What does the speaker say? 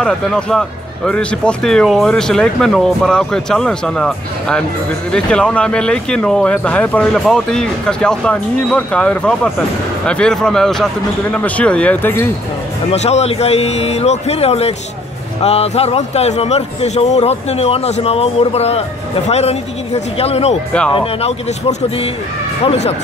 Þetta er náttúrulega öðruvísi bolti og öðruvísi leikmenn og bara ákveðið challenge, þannig að en virkilega ánægður með leikinn og hérna, hefði bara viljað fá þetta í kannski 8 eða 9 mörk, það hefði verið frábært, en fyrirfram hefði þú sagt að þú myndir vinna með 7, ég hefði tekið því. En maður sá það líka í lok fyrri hálfleiks að þar vantaði svona mörk eins og úr horninu og annað sem að voru bara, já, færanýtingin kannski ekki alveg nóg. En ágætis forskot í hálfleik samt.